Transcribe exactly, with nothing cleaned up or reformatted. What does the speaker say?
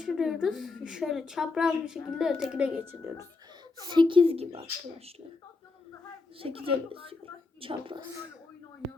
Geçiriyoruz. Şöyle çapraz bir şekilde ötekine geçiriyoruz. sekiz gibi arkadaşlar. sekize benziyor. Çapraz.